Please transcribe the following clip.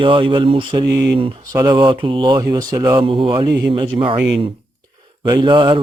Vel murselin salavatullahi ve selamuhu aleyhim ecma'in ve ila.